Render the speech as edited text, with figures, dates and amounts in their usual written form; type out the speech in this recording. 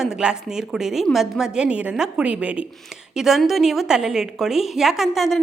ಒಂದು ಗ್ಲಾಸ್ ನೀರು ಕುಡೀರಿ, ಮಧ್ಯ ಮಧ್ಯೆ ನೀರನ್ನು ಕುಡಿಬೇಡಿ. ಇದೊಂದು ನೀವು ತಲೆಯಲ್ಲಿ ಇಟ್ಕೊಳ್ಳಿ. ಯಾಕಂತಂದರೆ